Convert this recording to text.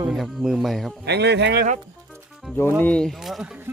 นี่ครับมือใหม่ครับ แทงเลยแทงเลยครับ โยนี่